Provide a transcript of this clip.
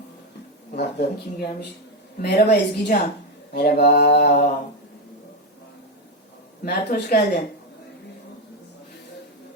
Nerede? Kim gelmiş? Merhaba Ezgican. Merhaba. Mert hoş geldin.